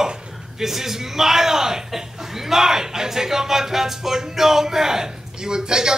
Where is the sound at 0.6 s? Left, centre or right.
Centre.